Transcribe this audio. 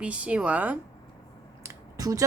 ABC와 두